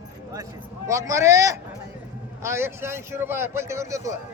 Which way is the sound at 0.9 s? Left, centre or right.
Centre.